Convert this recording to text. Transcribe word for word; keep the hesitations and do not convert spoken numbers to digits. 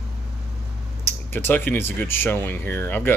Kentucky needs a good showing here. I've got